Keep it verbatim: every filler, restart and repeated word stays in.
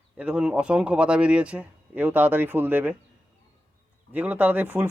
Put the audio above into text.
এ দেখুন অসংখ্য পাতা বেরিয়েছে, এও তাড়াতাড়ি ফুল দেবে। যেগুলো তাড়াতাড়ি ফুল।